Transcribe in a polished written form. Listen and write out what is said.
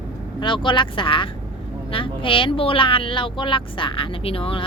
เราก็รักษา นะแผนโบราณเราก็รักษานะพี่น้องนะ